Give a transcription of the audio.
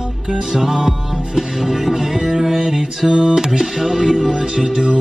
Song for you to get ready to show you what you do.